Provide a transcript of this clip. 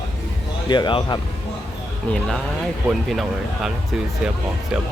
เลือกเอาครับ นี่หลายคนพี่น้องเอ้ย พากันซื้อเสื้อผอกเสื้อ